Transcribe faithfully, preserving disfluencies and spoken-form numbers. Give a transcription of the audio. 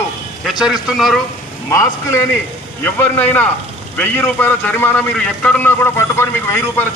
హెచ్చరిస్తున్నారు. మాస్క్ లేని ఎవరినైనా వెయ్యి రూపాయల జరిమానా, మీరు ఎక్కడున్నా కూడా పట్టుకొని మీకు వెయ్యి రూపాయల.